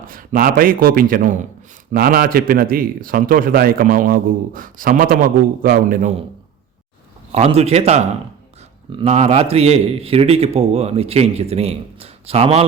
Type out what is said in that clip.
నాపై కోపించెను. నానా చెప్పినది సంతోషదాయకమగు సమ్మతమగుగా ఉండెను. అందుచేత నా రాత్రియే షిరిడీకి పోవు నిశ్చయించి తిని. సామాన్లు.